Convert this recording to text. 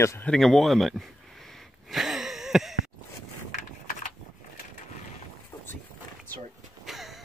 Hitting a wire, mate. Oopsie. Sorry.